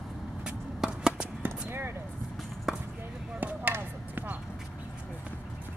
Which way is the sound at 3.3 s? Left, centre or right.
Right.